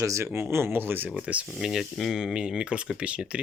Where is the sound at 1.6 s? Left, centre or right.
Centre.